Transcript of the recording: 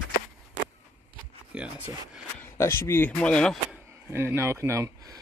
Yeah, so that should be more than enough. And now I can